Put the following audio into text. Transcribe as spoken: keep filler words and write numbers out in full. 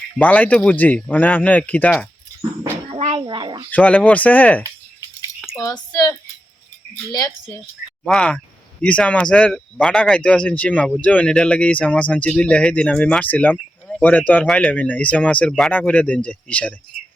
বালাই তো বুঝছি, মানে আপনি কিতা? ভালাই ভালা। সোয়ালে পড়ছে হে? পড়ছে, লেখছে। মা, ইসা মাছের বাটা খাইতে আছেন সীমা, বুঝছো? এটা লাগে ইসা মাছ আনছি দুইলা, সেই দিন আমি মারছিলাম, পরে তো আর পাইলামই না। ইসা মাছের বাটা করে দেন যে ইসারে।